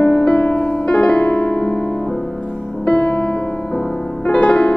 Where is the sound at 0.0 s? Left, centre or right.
Left.